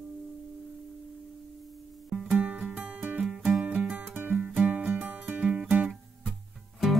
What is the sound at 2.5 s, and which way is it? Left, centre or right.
Music, centre.